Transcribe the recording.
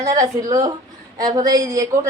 ছিল, এরপরে এই যে কোটা।